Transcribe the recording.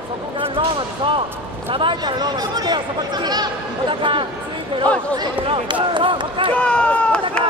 そこからローまで、そう。さばいたらローまでつけよ、そこつき。お高ついてろ、ついてろ。そう、もう一回。お高。